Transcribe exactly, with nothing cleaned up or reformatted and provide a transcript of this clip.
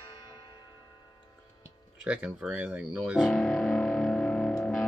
Checking for anything noise.